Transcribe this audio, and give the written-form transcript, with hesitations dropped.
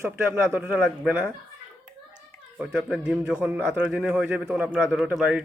সপ্তাহে আপনার আদরটা লাগবে না, হয়তো আপনার ডিম যখন 18 দিনে হয়ে যাবে তখন আপনার আদরটা বাড়িয়ে।